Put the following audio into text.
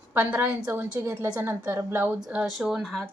15 inch उंची घेतल्याच्या नंतर ब्लाऊज शिवून हा.